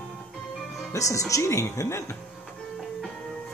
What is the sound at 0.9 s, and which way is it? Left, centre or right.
Speech, left.